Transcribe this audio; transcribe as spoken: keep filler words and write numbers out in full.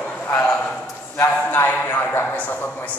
Um, that night, you know, I wrapped myself up in my